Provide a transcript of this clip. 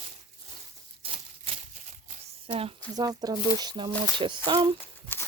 Все, завтра дощ намочить сам.